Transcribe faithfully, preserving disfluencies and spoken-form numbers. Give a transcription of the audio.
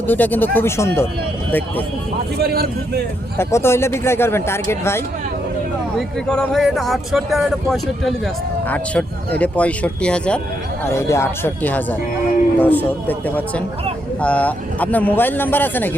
দুইটা কিন্তু খুবই সুন্দর দেখতে। তা কত হইলে বিক্রয় করবেন টার্গেট ভাই? বিক্রি করা ভাই এটা আটষট্টি আর এটা পঁয়ষট্টি হলে ব্যস্ত। আটষট্টি, এটা পঁয়ষট্টি হাজার আর এটা আটষট্টি হাজার। দর্শক দেখতে পাচ্ছেন। আহ, আপনার মোবাইল নাম্বার আছে নাকি?